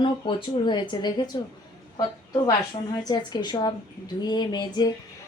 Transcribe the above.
প্রচুর হয়েছে, দেখেছো কত বাসন হয়েছে আজকে, সব ধুয়ে মেজে।